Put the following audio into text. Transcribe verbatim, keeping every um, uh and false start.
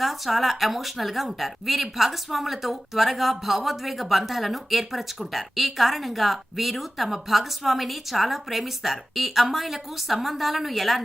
చాలా ఎమోషనల్ గా ఉంటారు. వీరి భాగస్వాములతో త్వరగా భావోద్వేగ బంధాలను ఏర్పరచుకుంటారు. ఈ కారణంగా వీరు తమ భాగస్వామిని చాలా ప్రేమిస్తారు. ఈ అమ్మాయిలకు సంబంధాలను ఎలా